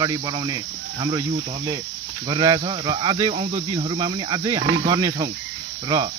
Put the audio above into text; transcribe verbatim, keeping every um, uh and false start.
अगाडि बढाउने हाम्रो युथहरूले गरिरहेछ र अझै आउँदो दिनहरूमा पनि अझै हामी गर्नेछौँ। र।